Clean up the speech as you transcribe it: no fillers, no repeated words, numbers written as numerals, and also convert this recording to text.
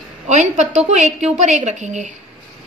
और इन पत्तों को एक के ऊपर एक रखेंगे।